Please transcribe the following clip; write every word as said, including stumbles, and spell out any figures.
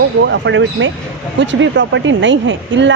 वो एफिडेविट में कुछ भी प्रॉपर्टी नहीं है। इल्ला।